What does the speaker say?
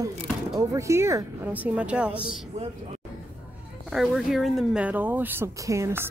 Over here, I don't see much else. All right, we're here in the metal. There's some canisters.